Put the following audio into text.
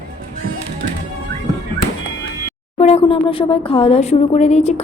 এরপর এখন আমরা সবাই খাওয়া দাওয়া শুরু করে দিয়েছি।